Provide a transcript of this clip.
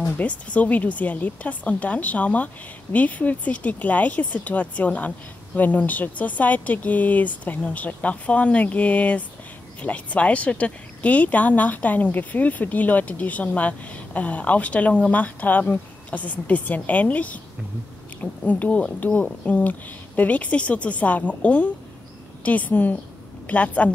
Bist, so wie du sie erlebt hast. Und dann schau mal, wie fühlt sich die gleiche Situation an, wenn du einen Schritt zur Seite gehst, wenn du einen Schritt nach vorne gehst, vielleicht zwei Schritte. Geh da nach deinem Gefühl. Für die Leute, die schon mal Aufstellungen gemacht haben, das ist ein bisschen ähnlich. Du bewegst dich sozusagen um diesen Platz, an